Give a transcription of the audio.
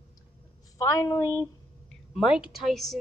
Finally, Mike Tyson.